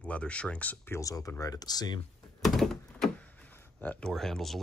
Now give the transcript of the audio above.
Leather shrinks, it peels open right at the seam. That door handle's a